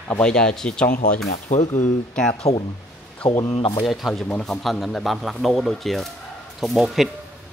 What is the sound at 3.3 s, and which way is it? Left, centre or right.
Speech, left.